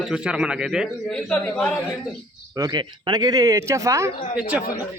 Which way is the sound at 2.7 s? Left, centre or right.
Right.